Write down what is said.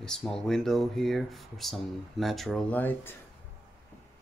A small window here for some natural light.